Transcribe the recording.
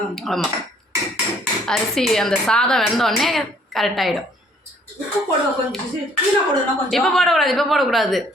ஆமாம், அரிசி அந்த சாதம் வெந்தோடனே கரெக்டாகிடும். உப்பு போடுவோம் கொஞ்சம், புதினா போடுவோம் கொஞ்சம். இப்போ போடக்கூடாது, இப்போ போடக்கூடாது.